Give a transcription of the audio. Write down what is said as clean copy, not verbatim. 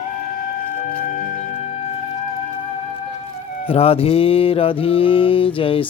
Radhe Radhe, Joy.